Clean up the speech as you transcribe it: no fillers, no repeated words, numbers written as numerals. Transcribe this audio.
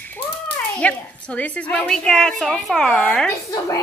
Why? Yep. So this is what we got so far. This is a